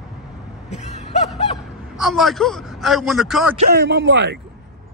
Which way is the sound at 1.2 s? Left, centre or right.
Centre.